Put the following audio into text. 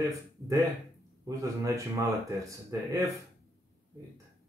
F, D, uzlazno znači mala terca. D, F, vidite.